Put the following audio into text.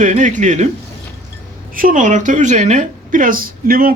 Üzerine ekleyelim. Son olarak da üzerine biraz limon.